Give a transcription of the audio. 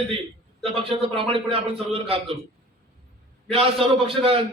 त्या पक्षाचं प्रामाणिकपणे आपण सर्वजण काम करू. मी आज सर्व पक्ष.